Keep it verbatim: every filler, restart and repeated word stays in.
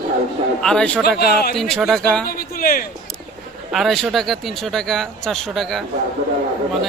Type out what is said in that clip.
আড়াইশো টাকা, তিনশো টাকা, আড়াইশো টাকা, তিনশো টাকা, চারশো টাকা, মানে।